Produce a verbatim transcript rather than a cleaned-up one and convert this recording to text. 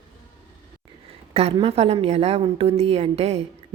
కర్మఫలం ఎలా ఉంటుంది అంటే.